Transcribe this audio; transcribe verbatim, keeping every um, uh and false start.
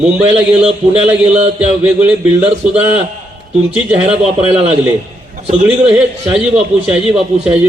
मुंबईला गेलं, पुण्याला गेलं, त्या वेगवेगळे बिल्डर सुद्धा तुमची जाहिरात वापरायला लागले. सगळीकडे हे शहाजी बापू, शहाजी बापू, शहाजी.